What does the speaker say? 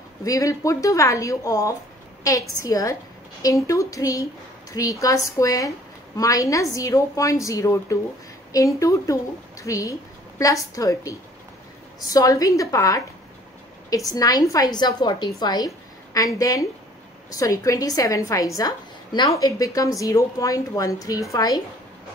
We will put the value of x here into 3, 3 ka square minus 0.02 into 2, 3 plus 30. Solving the part, it's 9 fives are 45 and then, sorry, 27 fives are. Now it becomes 0.135.